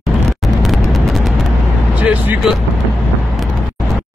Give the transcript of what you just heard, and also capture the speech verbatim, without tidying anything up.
Tu es sûr que